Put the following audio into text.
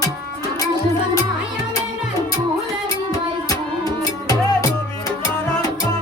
আকাশে মায়া মেনার ফুলের হৃদয়।